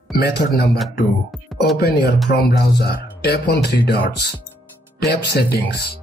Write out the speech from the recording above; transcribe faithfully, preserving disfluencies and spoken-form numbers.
Method number two. Open your Chrome browser. Tap on three dots. Tap Settings.